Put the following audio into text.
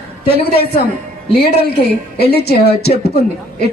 తెలుగుదేశం లీడర్లకి వెళ్ళి చెప్పుకుంది.